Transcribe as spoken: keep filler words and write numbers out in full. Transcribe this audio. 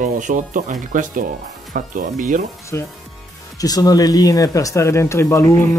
Sotto, anche questo fatto a biro. Sì. Ci sono le linee per stare dentro i balloon.